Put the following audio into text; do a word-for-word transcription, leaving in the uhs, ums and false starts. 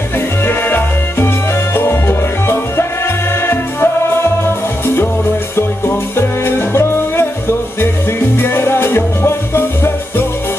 Existiera un buen consenso. Yo no estoy contra el progreso si existiera yo un buen consenso.